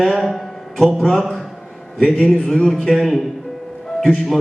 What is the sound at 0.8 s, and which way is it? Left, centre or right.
Speech, centre.